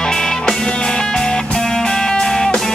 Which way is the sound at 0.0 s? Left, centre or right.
Centre.